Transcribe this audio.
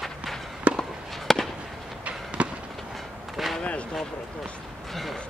To je već dobro, dosta.